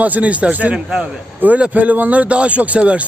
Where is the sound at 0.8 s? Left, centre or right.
Centre.